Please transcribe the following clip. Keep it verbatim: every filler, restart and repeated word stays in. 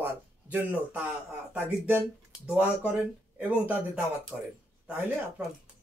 জন্য তা তাগিদ দেন, দোয়া করেন এবং তাদের দাওয়াত করেন, তাহলে আপনার।